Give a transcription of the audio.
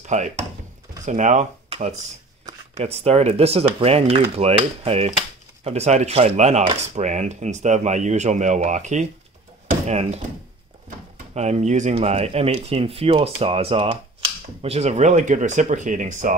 Pipe. So now let's get started. This is a brand new blade. I've decided to try Lenox brand instead of my usual Milwaukee. And I'm using my M18 Fuel Sawzall, which is a really good reciprocating saw.